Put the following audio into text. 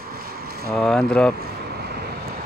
I ended up